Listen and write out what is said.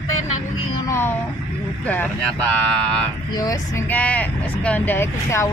Aku ki ngono. Juga. Ternyata Ya wis mengke wis kehendake Gusti Allah.